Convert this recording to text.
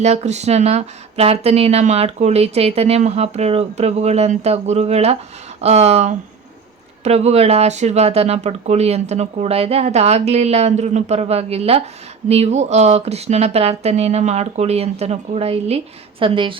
ಕೃಷ್ಣನ ಪ್ರಾರ್ಥನೆಯನ್ನು ಮಾಡ್ಕೊಳ್ಳಿ. ಚೈತನ್ಯ ಮಹಾಪ್ರಭುಗಳಂಥ ಪ್ರಭುಗಳ ಆಶೀರ್ವಾದನ ಪಡ್ಕೊಳ್ಳಿ ಅಂತಲೂ ಕೂಡ ಇದೆ. ಅದಾಗಲಿಲ್ಲ ಅಂದ್ರೂ ಪರವಾಗಿಲ್ಲ, ನೀವು ಕೃಷ್ಣನ ಪ್ರಾರ್ಥನೆಯನ್ನು ಮಾಡ್ಕೊಳ್ಳಿ ಅಂತಲೂ ಕೂಡ ಇಲ್ಲಿ ಸಂದೇಶ.